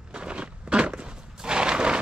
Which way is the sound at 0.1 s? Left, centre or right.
Right.